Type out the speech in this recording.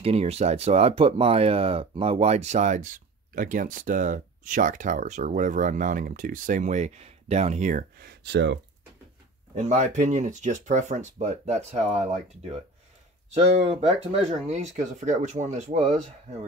Skinnier side. So I put my wide sides against shock towers or whatever I'm mounting them to. Same way down here. So in my opinion, it's just preference, but that's how I like to do it. So back to measuring these because I forgot which one this was. There we